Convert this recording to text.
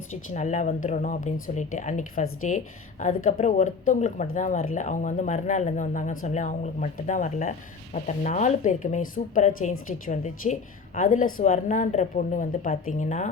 Stitch நல்லா வந்துடணும் அப்படின்னு சொல்லிட்டு அன்றைக்கி ஃபஸ்ட் டே. அதுக்கப்புறம் ஒருத்தவங்களுக்கு மட்டும்தான் வரல. அவங்க வந்து மறுநாள்லேருந்து வந்தாங்கன்னு சொல்லி அவங்களுக்கு மட்டும்தான் வரல. மற்ற 4 பேருக்குமே சூப்பராக செயின் ஸ்டிச் வந்துச்சு. அதில் ஸ்வர்ணான்ற பொண்ணு வந்து பார்த்திங்கன்னா.